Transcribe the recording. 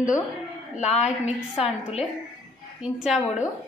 ಒಂದು ಲಾಯ್ಕ್ ಮಿಕ್ಸ್ ಆಂತುಲೆ ಇಂಚಾವೊಡು.